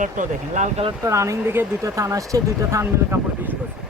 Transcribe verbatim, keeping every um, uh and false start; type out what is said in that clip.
কালারটাও দেখেন, লাল কালারটা রানিং দেখে দুইটা থান আসছে, দুইটা থান মিলে কাপড় বিশ গজ।